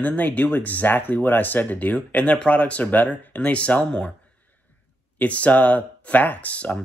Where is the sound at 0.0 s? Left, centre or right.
Left.